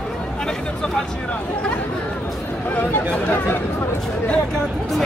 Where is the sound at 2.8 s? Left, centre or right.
Left.